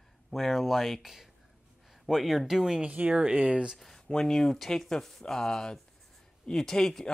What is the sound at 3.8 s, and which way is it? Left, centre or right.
Speech, centre.